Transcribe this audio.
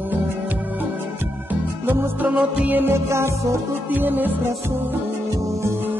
Lo nuestro no tiene caso, tú tienes razón.